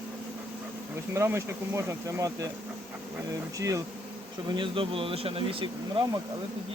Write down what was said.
В восьмирамочнику можна тримати бджіл, щоб гніздо було лише на 8 рамок, але тоді.